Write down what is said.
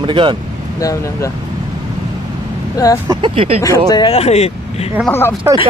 Matikan. Udah. Udah. Percaya kali. Memang nggak percaya.